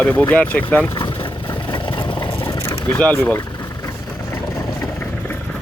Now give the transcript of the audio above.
Abi bu gerçekten güzel bir balık.